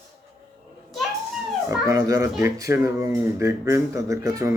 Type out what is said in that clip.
আপনারা যারা দেখছেন এবং দেখবেন তাদের কাছে।